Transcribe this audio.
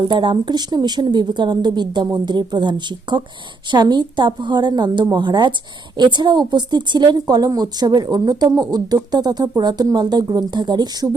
Malda Ramakrishna mission Vivekananda বিদ্যা মন্দিরের প্রধান শিক্ষক স্বামী তাপহরানন্দ মহারাজ। এছাড়াও উপস্থিত ছিলেন কলম উৎসবের অন্যতম উদ্যোক্তা তথা পুরাতন মালদা গ্রন্থাগারিক।